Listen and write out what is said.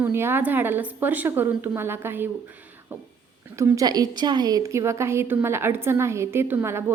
या झाडाला स्पर्श करून तुम्हाला काही तुमच्या इच्छा आहेत किंवा काही तुम्हाला अडचण आहे ते तुम्हाला.